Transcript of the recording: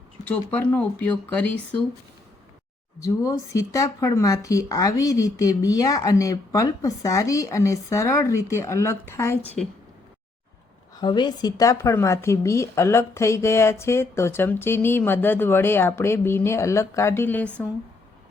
ચોપરનો ઉપયોગ કરીશું. જુઓ, સીતાફળમાંથી આવી રીતે બિયા અને પલ્પ સારી અને સરળ રીતે અલગ થાય છે. હવે સીતાફળમાંથી બી અલગ થઈ ગયા છે, તો ચમચીની મદદ વડે આપણે બીને અલગ કાઢી લેશું.